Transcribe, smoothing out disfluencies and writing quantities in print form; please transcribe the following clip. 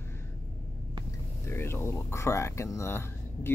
There is a little crack in the gear.